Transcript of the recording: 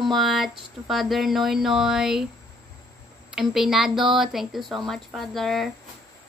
Much to Father Noynoy Empenado. Thank you so much, Father.